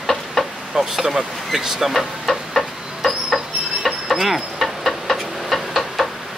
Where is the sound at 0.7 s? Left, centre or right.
Centre.